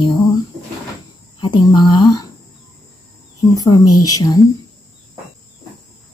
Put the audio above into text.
Yung ating mga information.